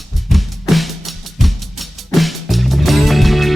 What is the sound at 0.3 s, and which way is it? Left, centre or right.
Drum, centre.